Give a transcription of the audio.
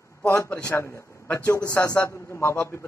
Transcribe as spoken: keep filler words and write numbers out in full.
बहुत परेशान हो जाते हैं। बच्चों के साथ साथ उनके माँ बाप भी।